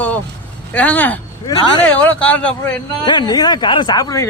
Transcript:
ஏங்க, நானே எவ்வளோ காரம் சாப்பிடுவேன், என்ன? நீ தான் காரம் சாப்பிடுறீங்க.